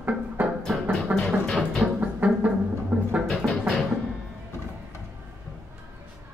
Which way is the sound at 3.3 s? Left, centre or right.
Centre.